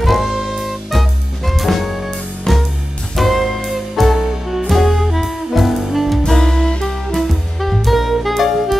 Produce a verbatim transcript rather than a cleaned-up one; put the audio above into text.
(no speech)